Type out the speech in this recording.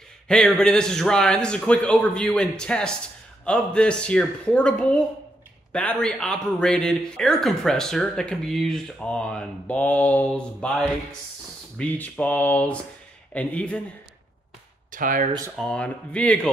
Hey everybody, this is Ryan. This is a quick overview and test of this here portable battery operated air compressor that can be used on balls, bikes, beach balls, and even tires on vehicles.